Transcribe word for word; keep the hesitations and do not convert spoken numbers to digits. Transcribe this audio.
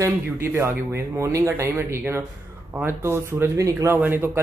Time duty पे आ गए हुए हैं। मॉर्निंग का टाइम है, ठीक है ना। आज तो सूरज भी निकला हुआ है, नहीं तो कल।